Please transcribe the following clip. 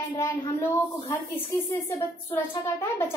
रैन हम लोगों को घर किस किस से सुरक्षा करता है? बचा।